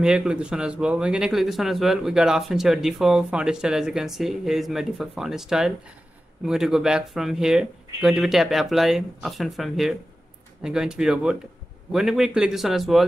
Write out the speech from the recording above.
Here, click this one as well. We're gonna click this one as well. We got option here, default font style. As you can see, here is my default font style. I'm going to go back from here, going to be tap apply option from here, and going to be robot. Going to be click this one as well.